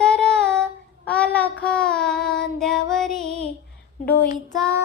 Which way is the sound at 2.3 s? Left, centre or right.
Centre.